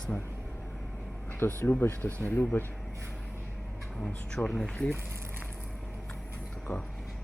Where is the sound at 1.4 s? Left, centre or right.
Left.